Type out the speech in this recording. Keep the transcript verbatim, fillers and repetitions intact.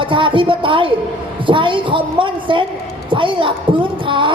ประชาธิปไตย ใช้ common sense ใช้หลักพื้นฐาน